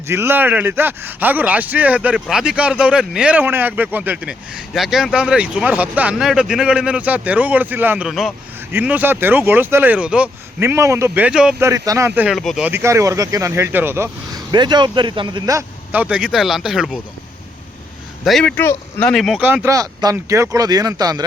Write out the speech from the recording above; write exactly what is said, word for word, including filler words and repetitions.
ಜಿಲ್ಲಾಡಳಿತ ಹಾಗೂ ರಾಷ್ಟ್ರೀಯ ಹೆದ್ದಾರಿ ಪ್ರಾಧಿಕಾರದವರೇ ನೇರ ಹೊಣೆ ಆಗಬೇಕು ಅಂತ ಹೇಳ್ತೀನಿ. ಯಾಕೆ ಅಂತ ಅಂದರೆ, ಈ ಸುಮಾರು ಹತ್ತು ಹನ್ನೆರಡು ದಿನಗಳಿಂದನೂ ಸಹ ತೆರವುಗೊಳಿಸಿಲ್ಲ ಅಂದ್ರೂ ಇನ್ನೂ ಸಹ ತೆರವುಗೊಳಿಸ್ದಲೇ ಇರೋದು ನಿಮ್ಮ ಒಂದು ಬೇಜವಾಬ್ದಾರಿತನ ಅಂತ ಹೇಳ್ಬೋದು. ಅಧಿಕಾರಿ ವರ್ಗಕ್ಕೆ ನಾನು ಹೇಳ್ತಿರೋದು, ಬೇಜವಾಬ್ದಾರಿತನದಿಂದ ತಾವು ತೆಗಿತಾ ಇಲ್ಲ ಅಂತ ಹೇಳ್ಬೋದು. ದಯವಿಟ್ಟು ನಾನು ಈ ಮುಖಾಂತರ ತಾನು ಕೇಳ್ಕೊಳ್ಳೋದು ಏನಂತ ಅಂದರೆ.